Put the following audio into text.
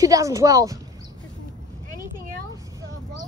2012. Anything else?